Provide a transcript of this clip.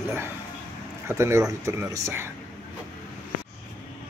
الله حتى يروح لل tourneur الصح.